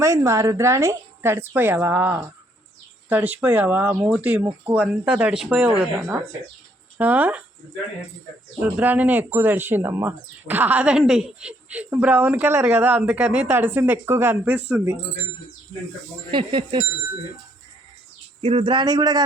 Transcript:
ఏమైంది మా రుద్రాణి? తడిసిపోయావా? తడిసిపోయావా? మూతి ముక్కు అంతా తడిసిపోయావు కదా. రుద్రాణినే ఎక్కువ తడిసిందమ్మా. కాదండి, బ్రౌన్ కలర్ కదా, అందుకని తడిసింది ఎక్కువగా అనిపిస్తుంది. ఈ రుద్రాణి కూడా.